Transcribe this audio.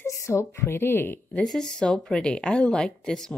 This is so pretty. This is so pretty. I like this one.